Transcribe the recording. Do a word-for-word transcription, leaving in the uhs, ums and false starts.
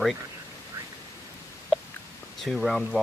Break. Two round.